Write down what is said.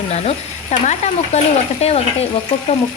టమాటా ముక్కలు ఒకటే ఒకటే ఒక్కొక్క ముక్క.